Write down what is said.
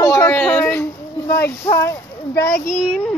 Uncle Corin, like begging.